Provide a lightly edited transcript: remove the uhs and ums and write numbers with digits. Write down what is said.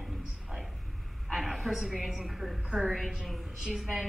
like, I don't know, perseverance and courage, and she's been